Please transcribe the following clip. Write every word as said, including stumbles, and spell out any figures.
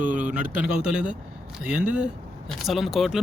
నడుస్తానికి అవుతలేదు. ఏంది ఇది? ఎంత ఉంది కోట్లు.